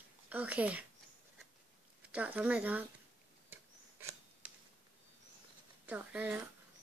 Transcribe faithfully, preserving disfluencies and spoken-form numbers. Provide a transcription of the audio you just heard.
โอเค เจาะสำเร็จแล้วครับ เจาะได้แล้ว